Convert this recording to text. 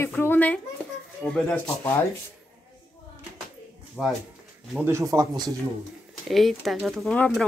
Cru, né? Obedece papai. Vai. Não deixa eu falar com você de novo. Eita, já tô com uma bronca.